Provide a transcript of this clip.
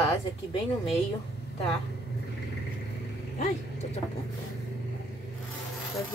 Base aqui bem no meio, tá? Ai, tô outra ponta.